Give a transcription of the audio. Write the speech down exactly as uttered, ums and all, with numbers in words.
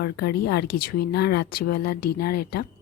তরকারি, আর কিছুই না। রাত্রিবেলা ডিনার এটা।